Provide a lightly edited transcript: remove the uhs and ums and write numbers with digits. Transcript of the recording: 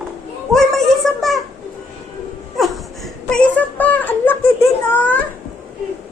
Uy, may isa pa! May isa pa! Ang laki din, ah!